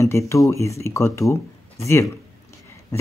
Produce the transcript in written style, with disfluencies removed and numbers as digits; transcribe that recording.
22 is equal to 0.